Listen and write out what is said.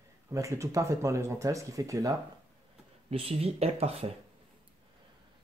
Remettre le tout parfaitement à l'horizontale, ce qui fait que là, le suivi est parfait.